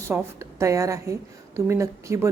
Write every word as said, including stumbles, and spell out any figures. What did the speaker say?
Soft तयार आहे. तुम्ही नक्की बन.